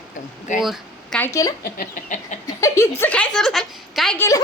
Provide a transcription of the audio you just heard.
पोर काय केलं? हिचं काय सुरू झालं? काय केलं?